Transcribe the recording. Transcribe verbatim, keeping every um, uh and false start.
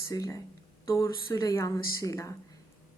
Doğrusuyla yanlışıyla.